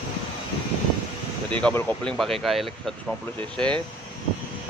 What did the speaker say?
Jadi kabel kopling pakai KLX 150 cc.